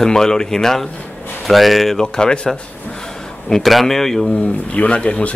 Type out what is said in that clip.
El modelo original trae dos cabezas, un cráneo y una que es un